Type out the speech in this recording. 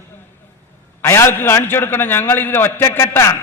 അയാൾക്ക് കാണിച്ചു കൊടുക്കണം ഞങ്ങൾ ഇതിൽ ഒറ്റക്കെട്ടാണ്.